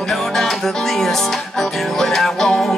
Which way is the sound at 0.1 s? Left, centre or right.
Centre.